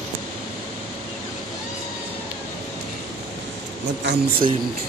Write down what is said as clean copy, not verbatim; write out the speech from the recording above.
มัน unseen.